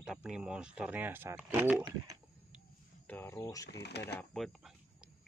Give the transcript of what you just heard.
Mantap nih monsternya satu. Terus kita dapet.